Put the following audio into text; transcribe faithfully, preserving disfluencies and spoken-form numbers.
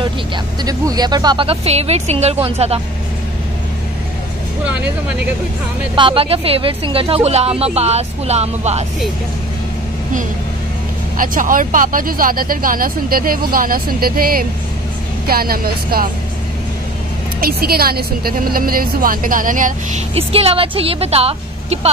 ठीक है, तुझे भूल गया। पर पापा का फेवरेट सिंगर कौन सा था? पुराने जमाने का कोई था, मैं पापा का फेवरेट सिंगर था गुलाम अब्बास। गुलाम अब्बास। ठीक है। हम्म अच्छा, और पापा जो ज़्यादातर गाना सुनते थे वो गाना सुनते थे, क्या नाम है उसका, इसी के गाने सुनते थे, मतलब मुझे जुबान पे गाना नहीं आ रहा। इसके अलावा अच्छा ये बता कि।